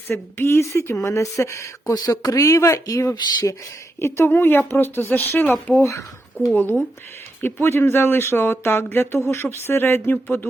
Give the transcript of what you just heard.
Це бісить, у мене все косокриве і взагалі. І тому я просто зашила по колу і потім залишила отак, для того, щоб середню подушку.